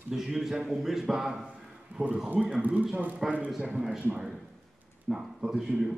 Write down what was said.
Dus jullie zijn onmisbaar voor de groei en bloei, zou ik bijna willen zeggen, van IJsselmuiden. Nou, dat is jullie.